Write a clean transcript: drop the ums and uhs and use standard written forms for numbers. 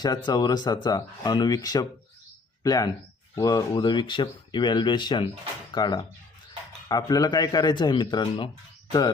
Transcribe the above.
चौरसाचा अनुविक्षेप plan व उदविक्षेप evaluation काढा. आपल्याला काय करायचं आहे मित्रांनो, तर